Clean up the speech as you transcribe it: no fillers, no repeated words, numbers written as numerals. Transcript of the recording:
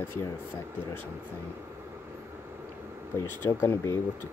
If you're affected or something. But you're still gonna be able to